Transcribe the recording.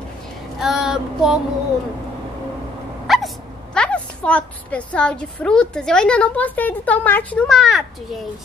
Como várias, várias fotos, pessoal, de frutas. Eu ainda não postei do tomate do mato, gente.